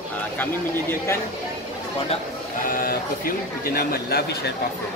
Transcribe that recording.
Kami menyediakan produk perfume berjenama Lavish Hair Parfum.